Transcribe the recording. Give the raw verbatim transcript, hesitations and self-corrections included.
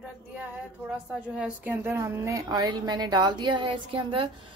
रख दिया है, थोड़ा सा जो है उसके अंदर हमने ऑयल मैंने डाल दिया है इसके अंदर।